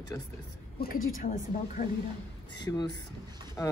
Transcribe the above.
Justice. What could you tell us about Carlita? She was